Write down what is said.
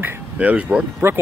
Yeah, there's Brooke. Brooke.